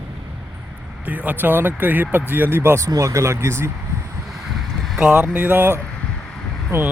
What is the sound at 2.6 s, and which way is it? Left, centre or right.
Speech, right.